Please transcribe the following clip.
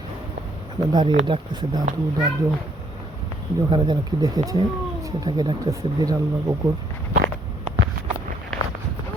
দাঁড়িয়ে ডাকতেছে দাদু দাদু। ওখানে যেন কি দেখেছে সেটাকে ডাকতেছে, বিড়াল বা কুকুর।